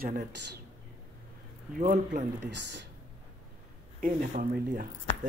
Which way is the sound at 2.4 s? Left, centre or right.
Right.